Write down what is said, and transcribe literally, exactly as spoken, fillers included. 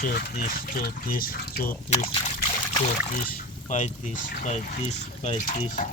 चौंतीस चौंतीस चौंतीस चौंतीस, पैंतीस पैंतीस पैंतीस।